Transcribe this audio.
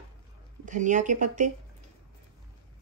धनिया के पत्ते।